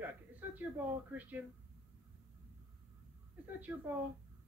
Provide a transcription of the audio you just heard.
Is that your ball, Christian? Is that your ball?